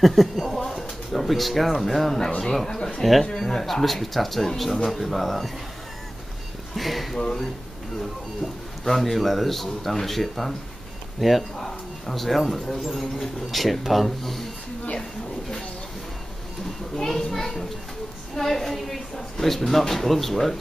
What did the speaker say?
Got a big scar on my arm now as well. Yeah? Yeah, it's missed my tattoo, so I'm happy about that. Brand new leathers down the shit pan. Yeah. How's the helmet? Shit pan. Not good. At least my Knox gloves worked.